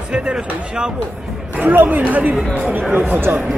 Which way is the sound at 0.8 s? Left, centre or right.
Centre.